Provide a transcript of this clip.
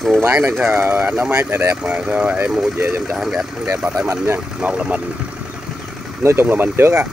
Mua máy nó sao anh nói máy chạy đẹp mà sao em mua về em chạy không đẹp, không đẹp là tại mình nha. Một là mình, nói chung là mình trước á.